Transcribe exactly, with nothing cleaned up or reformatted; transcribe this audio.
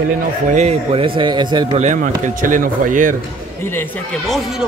Chele no fue, por ese, ese es el problema, que el Chele no fue ayer. Y le decía que vos, Giro.